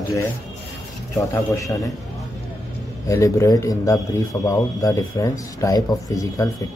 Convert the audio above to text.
जो है चौथा क्वेश्चन है, elaborate in the brief about the different type of physical.